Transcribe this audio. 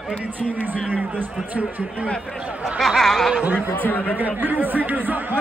Any Tories in here, you best protect your neck. But we can tell them again, middle fingers up.